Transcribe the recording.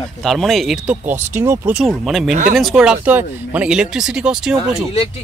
তার মানে এর তো কস্টিংও প্রচুর, মানে মেনটেনেন্স করে রাখতে হয়, মানে ইলেকট্রিসিটি কস্টিংও প্রচুর।